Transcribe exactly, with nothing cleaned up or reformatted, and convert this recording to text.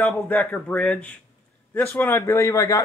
Double-decker bridge. This one I believe I got.